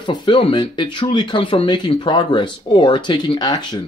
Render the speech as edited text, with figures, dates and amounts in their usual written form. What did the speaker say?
Fulfillment, it truly comes from making progress or taking action.